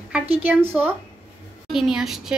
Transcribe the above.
আর কি কি আনছো? কি নিয়ে আসছে?